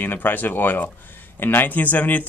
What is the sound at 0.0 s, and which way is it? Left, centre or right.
Speech, left.